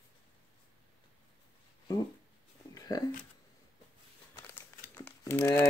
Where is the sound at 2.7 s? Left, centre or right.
Centre.